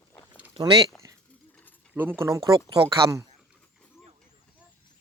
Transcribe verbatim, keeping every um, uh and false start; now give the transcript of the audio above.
ตรงนี้ หลุมขนมครกทองคำ